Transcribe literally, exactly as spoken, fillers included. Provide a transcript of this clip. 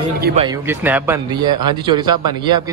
इनकी भाइयों की स्नैप बन रही है। हाँ जी चौधरी साहब, बन गई आपकी।